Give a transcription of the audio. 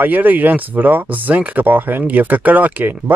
Հայերը իրենց վրա զենք կպահեն եւ կկրակեն։